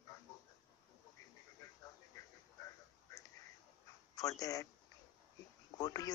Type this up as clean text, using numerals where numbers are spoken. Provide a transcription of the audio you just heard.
For that, go to your